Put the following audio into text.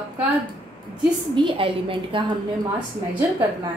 आपका जिस भी एलिमेंट का हमने मास मेजर करना।